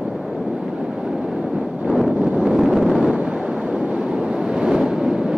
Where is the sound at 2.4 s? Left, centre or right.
Centre.